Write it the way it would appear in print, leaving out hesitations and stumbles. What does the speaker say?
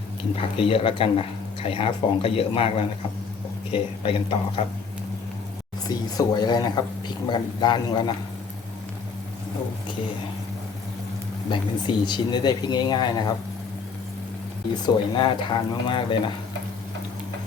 กินผักเยอะๆแล้วกันนะไข่5 ฟองก็เยอะมากแล้วนะครับ โอเค ไปกันต่อครับ สีสวยเลยนะครับพลิกมาด้านหนึ่งแล้วนะ โอเค แบ่งเป็น4 ชิ้นได้พลิกง่าย ๆนะครับ สีสวยน่าทานมากๆเลยนะ